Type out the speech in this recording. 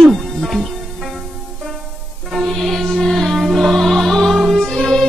又一遍。